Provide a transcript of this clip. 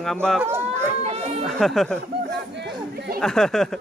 Ngambek.